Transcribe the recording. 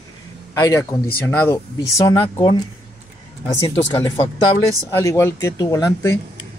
Aire acondicionado bizona con asientos calefactables, al igual que tu volante.